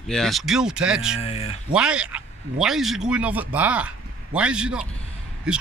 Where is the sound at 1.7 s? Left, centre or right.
Centre.